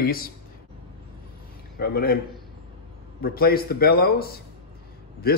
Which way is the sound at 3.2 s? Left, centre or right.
Left.